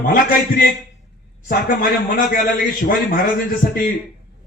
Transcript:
मला काहीतरी एक सारखं माझ्या मनात यायला लागलं की शिवाजी महाराजांच्यासाठी.